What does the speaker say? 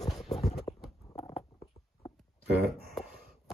But.